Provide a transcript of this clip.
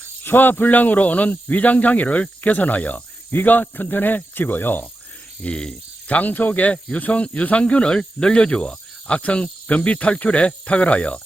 소화불량으로 오는 위장장애를 개선하여 위가 튼튼해지고요. 이 장 속의 유산균을 늘려주어 악성 변비 탈출에 탁월하여.